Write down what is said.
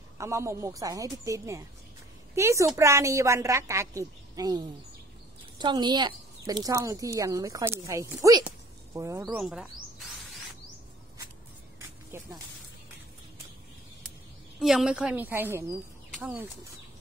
เอามาหมกหมกใส่ให้พี่ติ๊ดเนี่ย พี่สุปราณีวันรักกากิจนี่ ช่องนี้เป็นช่องที่ยังไม่ค่อยมีใครเห็นอุ้ยโหร่วงไปละ เก็บหน่อย ยังไม่ค่อยมีใครเห็นช่อง